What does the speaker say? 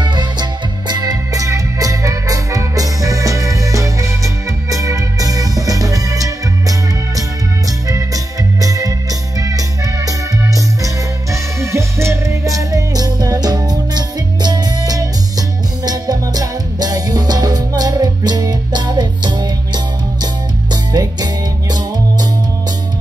Yo te regalé una luna sin miel, una cama blanda y un alma repleta de sueños pequeños.